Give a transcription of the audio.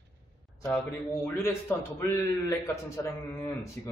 자, 그리고 올뉴 렉스턴 더 블랙 같은 차량은 지금